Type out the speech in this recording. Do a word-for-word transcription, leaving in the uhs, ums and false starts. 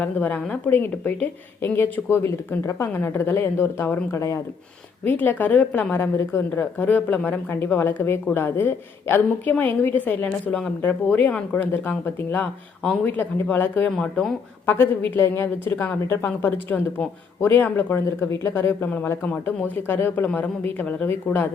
வளர்ந்து வராங்கன்னா பிடுங்கிட்டு போயிட்டு எங்கேயாச்சும் கோவில் இருக்குன்றப்ப அங்கே நடுறதால எந்த ஒரு தவறும் கிடையாது. வீட்டில் கருவேப்பிலை மரம் இருக்குன்ற கருவேப்பிலை மரம் கண்டிப்பாக வளர்க்கவே கூடாது. அது முக்கியமாக எங்கள் வீட்டு சைடில் என்ன சொல்லுவாங்க அப்படின்றப்போ, ஒரே ஆண் குழந்தை இருக்காங்க பார்த்தீங்களா, அவங்க வீட்டில் கண்டிப்பாக வளர்க்கவே மாட்டோம். பக்கத்து வீட்டில் எங்கேயாவது வச்சுருக்காங்க அப்படின்றப்ப அங்கே பறிச்சுட்டு வந்துப்போம். ஒரே ஆம்பளை குழந்தை இருக்க வீட்டில் கருவேப்பிலை மரம் வளர்க்க மாட்டோம். மோஸ்ட்லி கருவேப்பிலை மரமும் வீட்டில் வளரவே கூடாது.